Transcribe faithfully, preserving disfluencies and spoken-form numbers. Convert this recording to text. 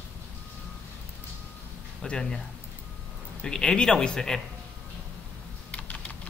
어디 갔냐? 여기 앱이라고 있어요. 앱.